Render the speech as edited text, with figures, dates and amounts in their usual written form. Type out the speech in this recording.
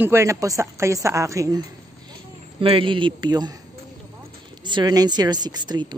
Inquire na po kayo sa akin. Merly Lipio. 090632.